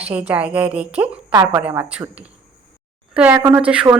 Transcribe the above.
সেই জায়গায় রেখে তারপরে আমার ছুটি। তো এখন হচ্ছে।